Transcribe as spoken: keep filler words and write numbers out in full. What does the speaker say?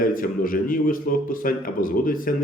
В множині висловах писань або зводиться.